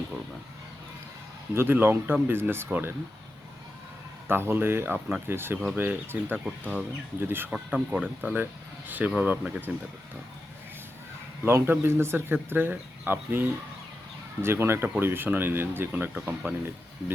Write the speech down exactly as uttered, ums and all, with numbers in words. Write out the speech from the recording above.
করবেন। যদি long term business করেন, তাহলে আপনাকে সেভাবে চিন্তা করতে হবে। যদি শর্ট টার্ম করেন, তাহলে সেভাবে আপনাকে চিন্তা করতে হবে। লং টার্ম বিজনেসের ক্ষেত্রে আপনি যে কোনো একটা পরিবেশনা নিলেন, যে কোনো একটা কোম্পানি।